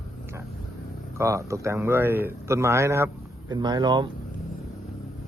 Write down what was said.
ก็ตกแต่งด้วยต้นไม้นะครับ เป็นไม้ล้อม